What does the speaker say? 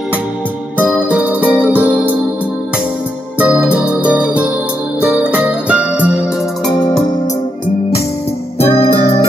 (no speech)